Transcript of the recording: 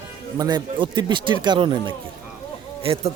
মানে অতিবৃষ্টির কারণে নাকি?